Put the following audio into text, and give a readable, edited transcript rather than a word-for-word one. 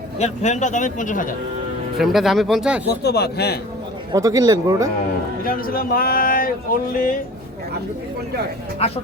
এর ফ্রেমটা দামে 50,000। ফ্রেমটা দামে 50? গোস্তবাদ, হ্যাঁ। কত কিনলেন গরুটা? এটা নিয়েছিলাম ভাই অনলি 8।